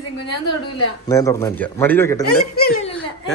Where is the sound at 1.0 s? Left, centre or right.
Centre.